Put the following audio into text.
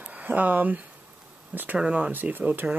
Let's turn it on and see if it'll turn